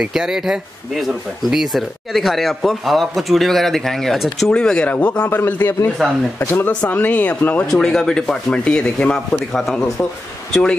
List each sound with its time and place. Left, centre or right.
0.0 s speech: centre; by 7.6 s left
7.6 s speech: centre